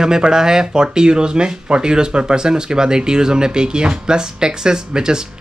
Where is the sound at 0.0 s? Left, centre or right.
Centre.